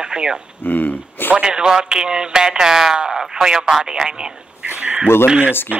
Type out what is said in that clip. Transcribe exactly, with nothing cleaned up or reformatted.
For you? Mm. What is working better for your body, I mean. Well, let me ask you.